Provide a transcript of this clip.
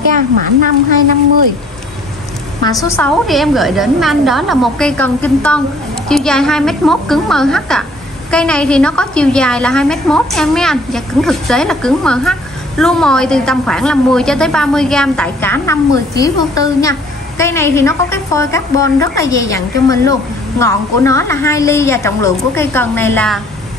Mã 5250. Mã số 6 thì em gửi đến anh đó là một cây cần Kim Tân, chiều dài 2m1, cứng MH ạ. Cây này thì nó có chiều dài là 2m1 nha mấy anh, và cứng thực tế là cứng MH. Lưu mồi từ tầm khoảng là 10 cho tới 30 g tại cả 50 kg vô tư nha. Cây này thì nó có cái phôi carbon rất là dày dặn cho mình luôn. Ngọn của nó là 2 ly và trọng lượng của cây cần này là